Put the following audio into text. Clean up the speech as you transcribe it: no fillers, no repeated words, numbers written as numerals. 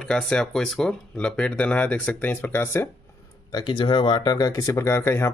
प्रकार से आपको इसको लपेट देना है, देख सकते हैं इस प्रकार से, ताकि जो है वाटर का किसी प्रकार का यहाँ।